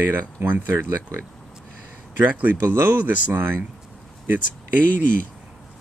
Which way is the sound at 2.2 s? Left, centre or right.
Right.